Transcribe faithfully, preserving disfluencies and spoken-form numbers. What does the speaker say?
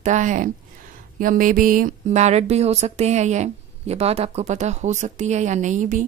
है, या may be married भी हो सकते हैं। ये ये बात आपको पता हो सकती है या नहीं भी।